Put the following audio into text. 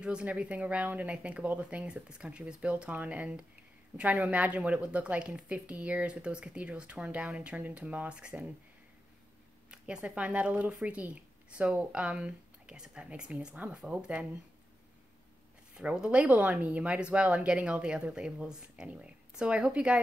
And everything around, and I think of all the things that this country was built on, and I'm trying to imagine what it would look like in 50 years with those cathedrals torn down and turned into mosques, and yes, I find that a little freaky. So, I guess if that makes me an Islamophobe, then throw the label on me. You might as well. I'm getting all the other labels anyway. So I hope you guys